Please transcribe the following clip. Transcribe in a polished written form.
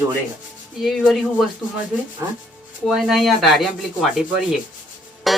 જોડે. એવી વળી હું વસ્તુ માં જોડે? હા? કોઈ નહીં, આ ધારિયા પેલી કોઠી પડી એક.